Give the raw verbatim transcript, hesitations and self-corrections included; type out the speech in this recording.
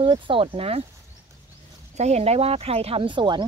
พืชสดนะ จะเห็นได้ว่าใครทำสวน